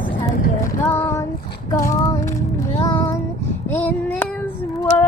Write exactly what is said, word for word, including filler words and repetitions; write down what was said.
Till you're gone, gone, gone in this world.